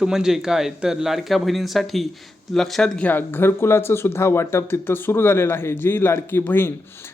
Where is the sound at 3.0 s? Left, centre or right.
Left.